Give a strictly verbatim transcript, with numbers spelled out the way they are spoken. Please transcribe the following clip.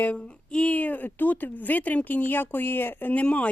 І тут витримки ніякої немає.